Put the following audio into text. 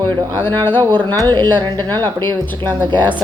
போயிடும். அதனால தான் ஒரு நாள் இல்லை 2 நாள் அப்படியே வச்சுக்கலாம் அந்த கேஸ்.